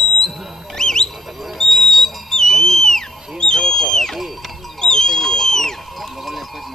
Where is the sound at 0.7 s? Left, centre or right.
Centre.